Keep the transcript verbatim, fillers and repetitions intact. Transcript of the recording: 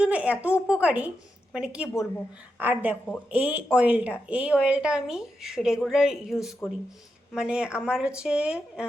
জন্য এত উপকারী, মানে কি বলবো। আর দেখো এই অয়েলটা, এই অয়েলটা আমি রেগুলার ইউজ করি, মানে আমার হচ্ছে।